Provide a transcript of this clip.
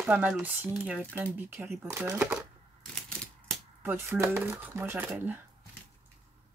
Pas mal aussi, il y avait plein de bics Harry Potter. Pot de fleurs, moi j'appelle.